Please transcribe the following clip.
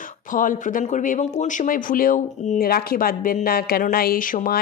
ফল প্রদান করবে এবং কোন সময় ভুলেও রাখি বাঁধবেন না, কেননা এই সময়।